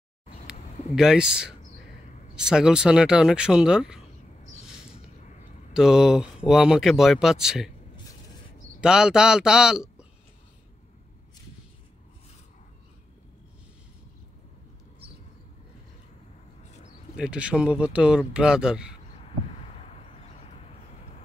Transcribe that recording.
Guys, ছাগল ছানাটা অনেক সুন্দর, তো ও আমাকে ভয় পাচ্ছে। তাল তাল তাল। এটা সম্ভবত ওর ব্রাদার।